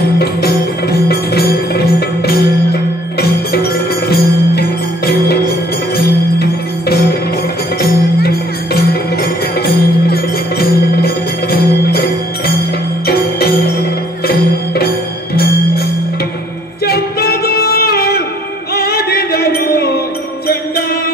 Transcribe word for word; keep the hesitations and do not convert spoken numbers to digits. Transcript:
ಚಂದದ ಆಡಿದನು ಚಂಡ.